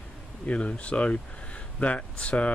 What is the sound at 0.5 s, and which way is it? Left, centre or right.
Speech, centre.